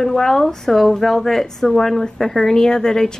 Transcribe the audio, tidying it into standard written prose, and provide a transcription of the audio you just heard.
Well. So Velvet's the one with the hernia that I